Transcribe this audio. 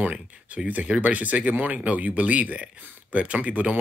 Morning. So you think everybody should say good morning? No, you believe that. But some people don't.